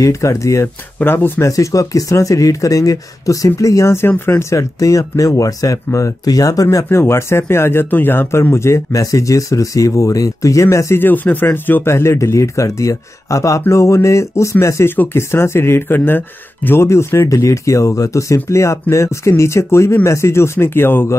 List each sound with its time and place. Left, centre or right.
0.0 s speech: left
1.0 s speech: left
1.5 s speech: left
6.9 s speech: left
11.0 s speech: left